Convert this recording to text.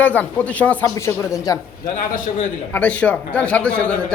যান, 2500 2600 করে দেন, যান। যান, 2800 করে দিলাম। 2800, যান, 2700 করে দেন।